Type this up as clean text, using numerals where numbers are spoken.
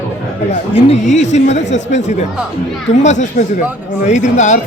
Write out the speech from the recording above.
ಅಲ್ಲ, ಇನ್ನು ಈ ಸಿನಿಮಾದಲ್ಲಿ ಸಸ್ಪೆನ್ಸ್ ಇದೆ, ತುಂಬ ಸಸ್ಪೆನ್ಸ್ ಇದೆ. ಒಂದು 5ರಿಂದ 6.